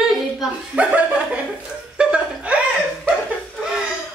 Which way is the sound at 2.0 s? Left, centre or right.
Centre.